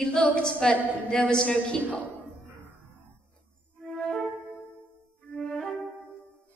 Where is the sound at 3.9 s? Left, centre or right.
Centre.